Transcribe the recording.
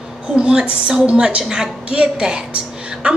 who want so much, and I get that. I'm